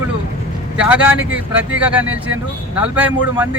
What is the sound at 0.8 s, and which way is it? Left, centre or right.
Speech, centre.